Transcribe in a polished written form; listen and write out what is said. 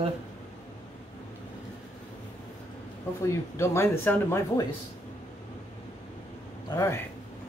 Hopefully you don't mind the sound of my voice. Alright.